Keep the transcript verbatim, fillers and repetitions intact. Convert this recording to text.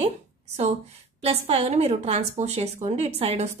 So plus ఫైవ్ని మీరు transpose చేసుకోండి, ఇటు సైడ్ వస్తుంది.